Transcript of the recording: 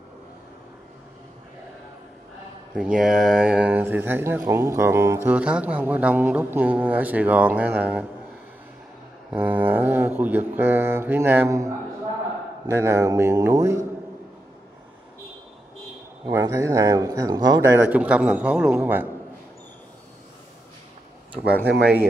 Thì nhà thì thấy nó cũng còn thưa thớt, nó không có đông đúc như ở Sài Gòn hay là ở khu vực phía Nam. Đây là miền núi. Các bạn thấy là cái thành phố đây là trung tâm thành phố luôn các bạn. Các bạn thấy mây.